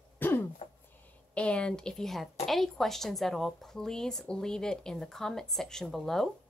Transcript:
And if you have any questions at all, please leave it in the comment section below.